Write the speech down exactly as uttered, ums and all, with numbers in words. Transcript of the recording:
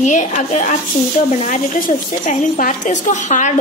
ये अगर आप शूटर बना रहे हो तो सबसे पहली बात तो इसको हार्ड।